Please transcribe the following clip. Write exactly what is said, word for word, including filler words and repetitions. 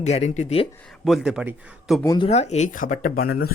Guarantee দিয়ে বলতে পারি। তো বন্ধুরা, এই খাবারটা বানানোর